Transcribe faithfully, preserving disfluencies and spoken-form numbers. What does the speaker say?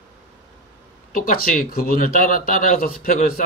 똑같이 그분을 따라 따라서 스펙을 쌓.